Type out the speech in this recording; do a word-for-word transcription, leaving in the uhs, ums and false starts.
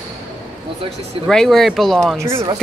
Let's actually see Right where it belongs.